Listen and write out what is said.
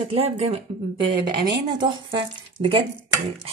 شكلها بأمانة تحفة بجد.